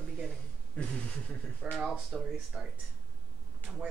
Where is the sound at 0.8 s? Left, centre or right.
Left.